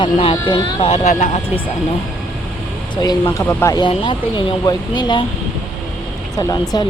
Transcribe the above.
Natin para lang at least ano. So yun mga kababayan natin, yun yung work nila. Salon salon.